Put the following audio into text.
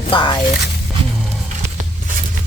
ตาย